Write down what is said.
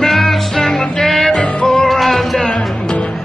Missing the day before I die.